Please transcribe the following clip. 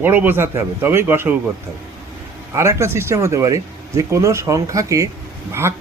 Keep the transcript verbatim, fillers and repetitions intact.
বড় বোঝাতে হবে, তবেই গসাগু করতে হবে। আর একটা সিস্টেম হতে পারে যে কোনো সংখ্যাকে ভাগ।